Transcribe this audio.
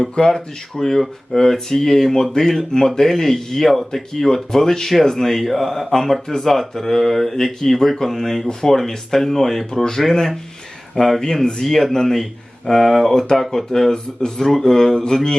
Карточкою цієї моделі є такий от величезний амортизатор, який виконаний у формі стальної пружини. Він з'єднаний отак от з однієї.